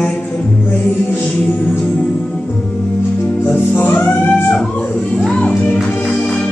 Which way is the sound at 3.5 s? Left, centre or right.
Left.